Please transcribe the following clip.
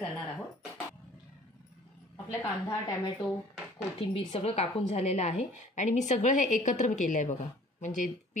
करणार आहोत. आपला कांदा, टॅमॅटो, कोथिंबीर सगळं कापून झालेलं आहे आणि मी सगळं हे एकत्र केलं आहे बघा, म्हणजे.